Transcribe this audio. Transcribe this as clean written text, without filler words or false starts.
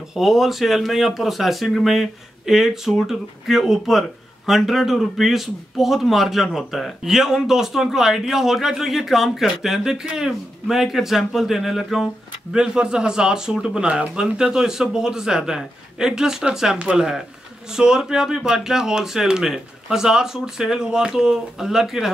Whole cell में या processing में एक सूट के ऊपर 100 रुपीस बहुत मार्जिन होता है। ये उन दोस्तों को आइडिया होगा जो ये काम करते हैं। देखिए मैं एक एग्जांपल देने लगा हूँ, बिल फर्ज 1000 सूट बनाया, बनते तो इससे बहुत ज्यादा हैं, एक जस्ट एग्जांपल है। 100 रुपया भी बच गया होलसेल में, 1000 सूट सेल हुआ तो अल्लाह की।